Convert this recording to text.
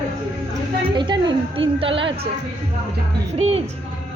এটা নিন, তিনতলা আছে ফ্রিজ।